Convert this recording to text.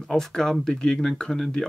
Aufgaben begegnen können, die